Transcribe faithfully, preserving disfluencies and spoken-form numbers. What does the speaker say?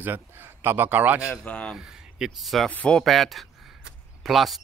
The double garage. Have, um, It's a four bed plus.